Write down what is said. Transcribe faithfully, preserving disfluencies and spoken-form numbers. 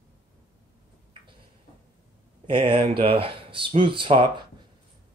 And uh, smooth top.